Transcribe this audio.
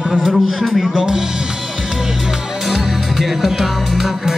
Разрушенный дом где-то там на краю.